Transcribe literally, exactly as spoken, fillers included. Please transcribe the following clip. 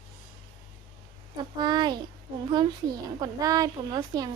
ต่อไปปุ่มเพิ่มเสียงกดได้ ปุ่มลดเสียง